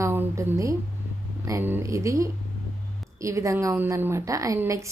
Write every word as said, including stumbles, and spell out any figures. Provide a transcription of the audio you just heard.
ఉంటుంది. అండ్ ఇది ఈ విధంగా ఉందన్నమాట. And next.